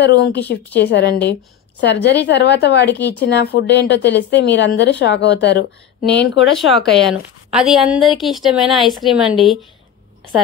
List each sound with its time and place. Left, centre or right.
0.0 s a woman's voice: left
6.5 s a woman's voice: centre